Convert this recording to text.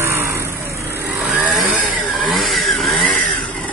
(no speech)